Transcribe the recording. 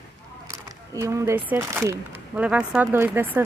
E um desse aqui. Vou levar só dois dessa